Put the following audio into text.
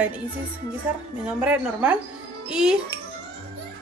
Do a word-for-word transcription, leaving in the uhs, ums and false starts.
Isis Guizar, mi nombre normal. Y